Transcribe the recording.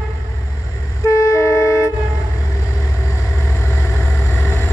(no speech)